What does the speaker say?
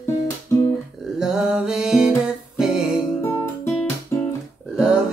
Love ain't a thing. Love.